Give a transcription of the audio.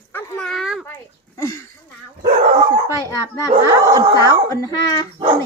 อาบน้ำ จะไปอาบน้ำ เอ้า อันสาว อันห้า คนนี